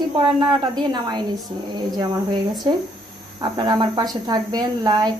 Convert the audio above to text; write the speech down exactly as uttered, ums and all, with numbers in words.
পরার নাড়াটা দিয়ে নামাই নিছি। এই যে আমার হয়ে গেছে। আপনারা আমার পাশে থাকবেন, লাইক।